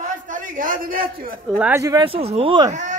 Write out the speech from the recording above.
Tá ligado, né, tio? Laje versus rua. É.